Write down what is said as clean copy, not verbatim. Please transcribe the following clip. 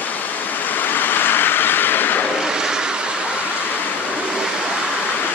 (no speech)